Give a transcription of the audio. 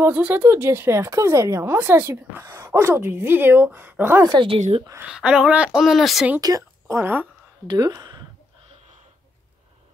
Bonjour à tous et à toutes, j'espère que vous allez bien. Moi ça va super. Aujourd'hui, vidéo rinçage des œufs. Alors là, on en a 5. Voilà, 2.